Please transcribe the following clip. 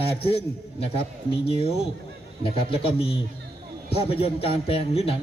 ขึ้นนะครับ มีงิ้วนะครับ แล้วก็มี ภาพยนตร์กลางแปลงหรือหนัง